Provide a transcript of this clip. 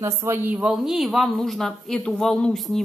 На своей волне, и вам нужно эту волну с ним.